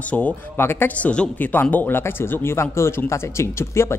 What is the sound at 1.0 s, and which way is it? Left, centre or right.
Speech, centre.